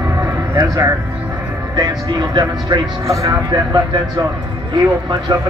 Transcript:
As our Van Stiegel demonstrates coming out that left end zone, he will punch up.